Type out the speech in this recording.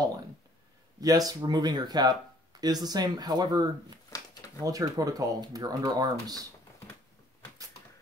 Yes, removing your cap is the same. However, military protocol, you're under arms.